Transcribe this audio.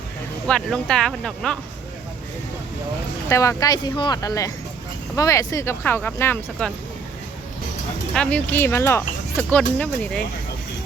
ວັດຫຼວງຕາเพิ่นดอกเนาะ แต่ว่าใกล้สิฮอดนั่นแหละ มาแวะซื้อกับข้าวกับน้ำซะก่อน พามิวกี้มาเลาะสกลนะบัดนี้เด้.